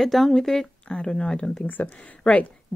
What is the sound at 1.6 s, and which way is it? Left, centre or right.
Speech, left.